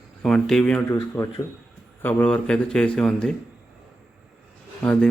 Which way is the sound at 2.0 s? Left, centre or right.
Left.